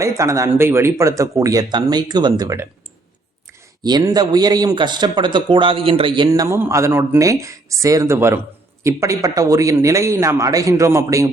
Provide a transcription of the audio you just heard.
தனது அன்பை வெளிப்படுத்தக்கூடிய தன்மைக்கு வந்துவிடும். எந்த உயிரையும் கஷ்டப்படுத்தக்கூடாது என்ற எண்ணமும் அதனுடனே சேர்ந்து வரும். இப்படிப்பட்ட ஒரு நிலையை நாம் அடைகின்றோம் அப்படிங்கும்.